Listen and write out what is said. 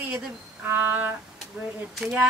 ചെയ്ത് ചെയ്യാൻ.